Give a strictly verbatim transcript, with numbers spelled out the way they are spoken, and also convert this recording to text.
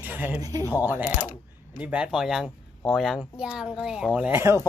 พอแล้ว อันนี้แบดพอยัง พอยัง ยังเลย พอแล้ว